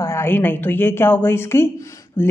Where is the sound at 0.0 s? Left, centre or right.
Left.